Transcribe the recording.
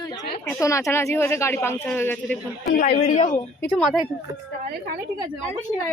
এত নাচানাচি হয়েছে, গাড়ি পাংচার হয়ে গেছে দেখুন। লাইব্রেরি যাবো, কিছু মাথায়। ঠিক আছে, অবশ্যই।